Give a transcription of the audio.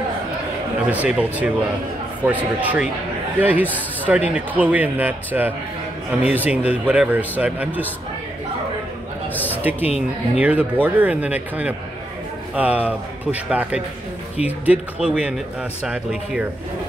I was able to force a retreat. Yeah, he's starting to clue in that I'm using the whatever, so I'm just sticking near the border, and then I kind of push back. He did clue in, sadly, here.